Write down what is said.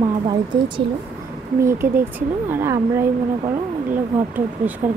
মা বাড়িতেই ছিল, মেয়েকে দেখছিল, আর আমরাই মনে করো ওগুলো ঘরটার পরিষ্কার।